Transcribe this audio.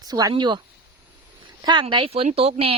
สวนอยู่ ทางใดฝนตกแน่